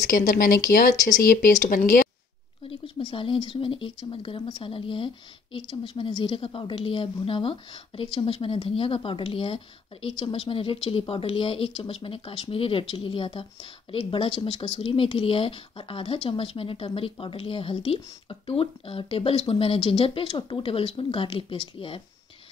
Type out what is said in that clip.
इसके अंदर मैंने किया, अच्छे से ये पेस्ट बन गया। और ये कुछ मसाले हैं जिसमें मैंने 1 चम्मच गरम मसाला लिया है, 1 चम्मच मैंने ज़ीरे का पाउडर लिया है भुना हुआ, और 1 चम्मच मैंने धनिया का पाउडर लिया है, और 1 चम्मच मैंने red chilli powder लिया है, 1 चम्मच मैंने काश्मीरी रेड चिली लिया था, और 1 बड़ा चम्मच कसूरी मेथी लिया है, और आधा चम्मच मैंने टर्मरिक पाउडर लिया है हल्दी, और 2 टेबल स्पून मैंने जिंजर पेस्ट और 2 table spoon garlic paste लिया है।